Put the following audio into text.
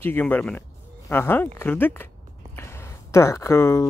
Деген бар, міне. Аха, кірдік. Так.